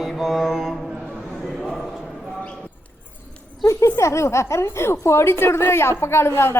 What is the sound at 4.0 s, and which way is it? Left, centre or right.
A woman's voice, left.